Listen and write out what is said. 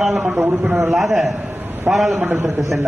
பாராளுமன்ற உறுப்பினர்களாக பாராளுமன்றத்திற்கு செல்ல.